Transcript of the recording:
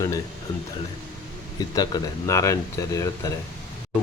ಕಣೆ ಅಂತಾಳೆ. ಇತ್ತ ಕಡೆ ನಾರಾಯಣಾಚಾರ್ಯ ಹೇಳ್ತಾರೆ.